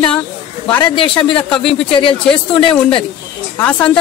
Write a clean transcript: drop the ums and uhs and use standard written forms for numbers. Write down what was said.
భారతదేశం మీద కవ్వింపు చర్యలు చేస్తూనే ఉన్నది. ఆ సందర్భంగా.